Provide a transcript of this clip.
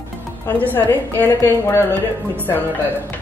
പഞ്ചസാരയും ഏലക്കയും കൂടെ ഉള്ളൊരു മിക്സാണ് കേട്ടോ ഇത്.